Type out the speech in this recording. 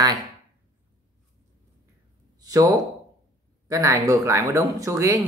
Số cái này ngược lại mới đúng, số ghế.